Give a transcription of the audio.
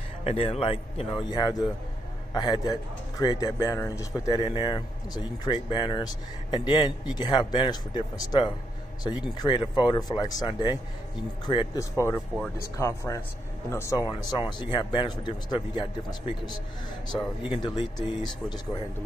And then, like, you know, you have the, I had that, create that banner and just put that in there. So you can create banners, and then you can have banners for different stuff. So you can create a folder for like Sunday. You can create this folder for this conference, you know, so on and so on. So you can have banners for different stuff. You got different speakers. So you can delete these. We'll just go ahead and delete.